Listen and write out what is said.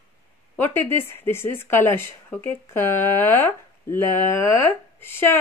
What is this? This is Kalash. Okay, Ka, La, Sha.